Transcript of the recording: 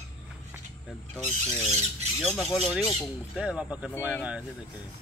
Entonces, yo mejor lo digo con ustedes, va, para que no vayan a decir de que...